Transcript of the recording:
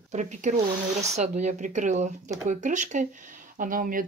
Пропикированную рассаду я прикрыла такой крышкой. Она у меня